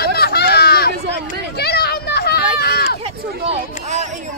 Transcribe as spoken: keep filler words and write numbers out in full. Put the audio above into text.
Get on the hub! Cats or dogs?